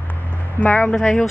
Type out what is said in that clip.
Maar omdat hij heel